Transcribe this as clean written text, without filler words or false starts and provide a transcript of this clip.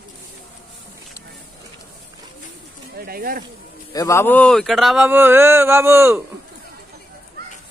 ఏ బాబు ఇక్కడ రా బాబు, ఏ బాబు.